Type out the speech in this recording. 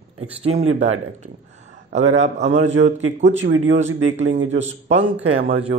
Extremely bad acting. अगर आप अमरजोत के कुछ वीडियोस ही देख लेंगे, जो स्पंक है अमरजोत।